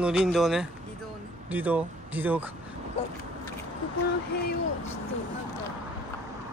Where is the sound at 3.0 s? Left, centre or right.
Centre.